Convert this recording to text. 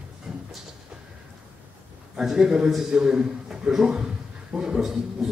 А теперь давайте сделаем прыжок. Можно просто музыку?